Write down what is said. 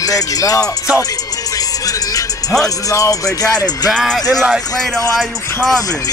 Big dog. Talk. Hustle long, but got it back. They like, Clado, how you coming?